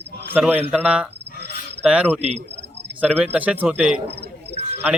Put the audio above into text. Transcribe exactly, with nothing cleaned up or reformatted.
सर्व यंत्रणा तयार होती, सर्वे तसेच होते. आणि.